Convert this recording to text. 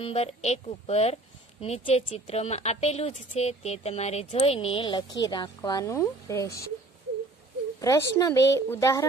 Number 1 ઉપર નીચે ચિત્રમાં આપેલું જ છે, તે તમારે જોઈને લખી રાખવાનું રહેશે. પ્રશ્ન 2, ઉદાહરણ.